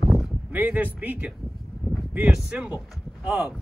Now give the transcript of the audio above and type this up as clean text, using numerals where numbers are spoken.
May this beacon be a symbol of